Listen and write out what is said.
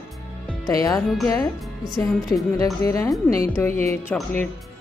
तैयार हो गया है। इसे हम फ्रिज में रख दे रहे हैं, नहीं तो ये चॉकलेट।